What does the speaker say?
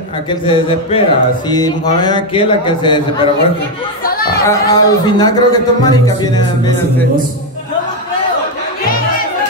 Aquel se desespera. Si mueve aquel, aquel se desespera. Bueno, al final creo que estos maricas vienen a hacer.